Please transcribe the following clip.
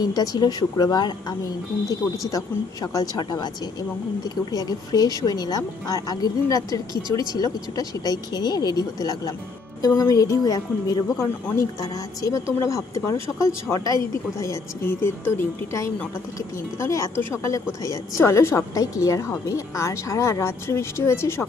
দিনটা ছিল শুক্রবার। আমি ঘুম থেকে উঠেছি তখন সকাল 6টা বাজে এবং ঘুম থেকে উঠে আগে ফ্রেশ হয়ে নিলাম। আর আগের দিন রাত্রের খিচুড়ি ছিল কিছুটা, সেটাই খেয়ে নিয়ে রেডি হতে লাগলাম। এবং আমি রেডি হয়ে এখন বেরোবো, কারণ অনেক তাড়া আছে। এবার তোমরা ভাবতে পারো সকাল 6টায় দিদি কোথায় যাচ্ছে, দিদিদের তো ডিউটি টাইম 9টা থেকে 3টে, তাহলে এত সকালে কোথায় যাচ্ছে? চলো সবটাই ক্লিয়ার হবে। আর সারা রাত্রি বৃষ্টি হয়েছে।